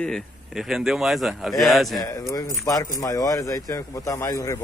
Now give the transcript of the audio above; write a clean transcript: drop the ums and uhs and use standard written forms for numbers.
E rendeu mais a viagem. Os barcos maiores, aí tinha que botar mais um reboque.